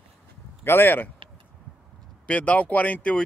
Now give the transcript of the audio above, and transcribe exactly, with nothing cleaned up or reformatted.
Galera, pedal quarenta e oito.